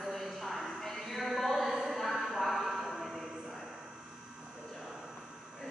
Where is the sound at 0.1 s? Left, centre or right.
Centre.